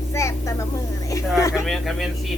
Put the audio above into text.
แซ่บแต่ละมื้อเลย แต่ว่าคันแม่นซี